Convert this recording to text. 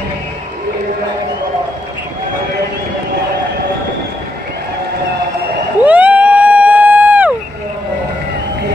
Woo!